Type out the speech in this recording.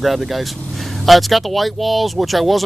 Grabbed it, guys. It's got the white walls, which I wasn't.